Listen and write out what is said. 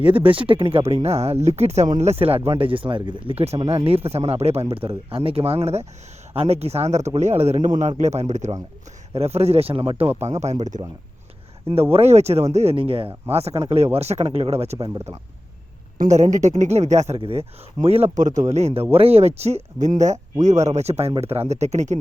எது best technique அப்படின்னா, liquid செமனில் சில அட்வான்டேஜஸ்லாம் இருக்குது. லிக்விட் செமன்னா நீர்த்த செமனை அப்படியே பயன்படுத்துறது. அன்னைக்கு வாங்கினதை அன்னைக்கு சாயந்தரத்துக்குள்ளேயே அல்லது 2-3 நாட்களே பயன்படுத்திடுவாங்க. ரெஃப்ரிஜரேஷனில் மட்டும் வைப்பாங்க, பயன்படுத்திடுவாங்க. இந்த உரை வச்சதை வந்து நீங்கள் மாதக்கணக்கிலேயோ வருஷக்கணக்கிலேயோ கூட வச்சு பயன்படுத்தலாம். இந்த ரெண்டு டெக்னிக்லேயும் வித்தியாசம் இருக்குது. முயலை பொறுத்தவரையிலும் இந்த உரையை வச்சு விந்த உயிர் வர வச்சு பயன்படுத்துகிற அந்த டெக்னிக்கு.